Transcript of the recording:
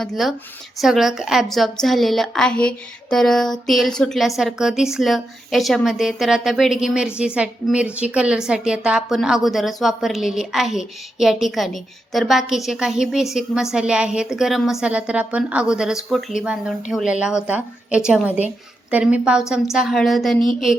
मधलं सगळं ॲब्झॉर्ब झालेलं आहे. तर तेल सुटल्यासारखं दिसलं याच्यामध्ये. तर आता बेडगी मिरची कलरसाठी आता आपण अगोदरच वापरलेली आहे या ठिकाणी. तर बाकीचे काही बेसिक मसाले आहेत. गरम मसाला तर आपण अगोदरच पोटली बांधून ठेवलेला होता याच्यामध्ये. तर मी पाव चमचा हळद आणि एक.